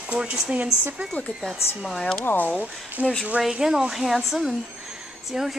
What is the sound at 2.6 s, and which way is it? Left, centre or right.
Speech, right.